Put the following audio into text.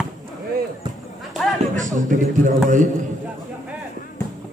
Yang tadi tidak baik.